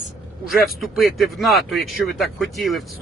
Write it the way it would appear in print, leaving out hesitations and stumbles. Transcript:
Уже вступити в НАТО, якщо ви так хотіли.